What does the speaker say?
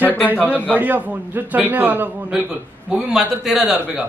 13,000 का। बढ़िया फोन जो चलने वाला फोन है। बिल्कुल, वो भी मात्र 13,000 रुपए का।